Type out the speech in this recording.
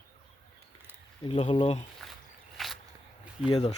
এগুলো হলো ইয়ে।